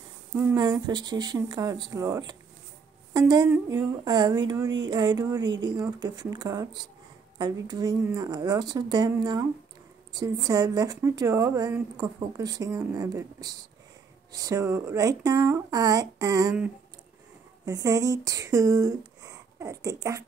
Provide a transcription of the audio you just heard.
Moon manifestation cards a lot. And then I do a reading of different cards. I'll be doing lots of them now since I've left my job and focusing on my business. So right now I am ready to take